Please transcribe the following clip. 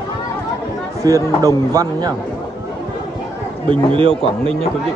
Phiên Đồng Văn nhá, Bình Liêu, Quảng Ninh nhé quý vị.